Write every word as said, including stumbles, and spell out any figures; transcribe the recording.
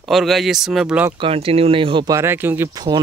और गाइस इस समय ब्लॉग कंटिन्यू नहीं हो पा रहा है क्योंकि फ़ोन।